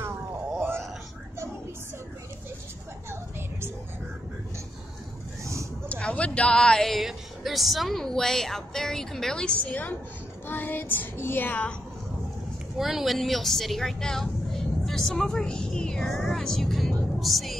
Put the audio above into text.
That would be so great if they just put elevators in them. I would die. There's some way out there. You can barely see them, but yeah. We're in Windmill City right now. There's some over here, as you can see.